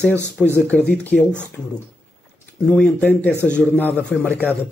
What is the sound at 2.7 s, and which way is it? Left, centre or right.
Speech, centre.